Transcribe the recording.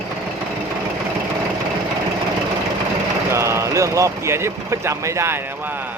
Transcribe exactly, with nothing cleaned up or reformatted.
เอ่อเรื่องรอบเกียร์นี่ผมก็จำไม่ได้นะว่า